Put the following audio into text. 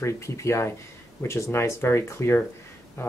PPI, which is nice, very clear.